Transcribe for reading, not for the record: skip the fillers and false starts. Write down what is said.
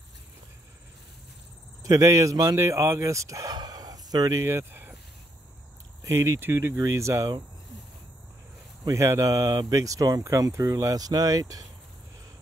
Today is Monday, August 30th, 82 degrees out. We had a big storm come through last night.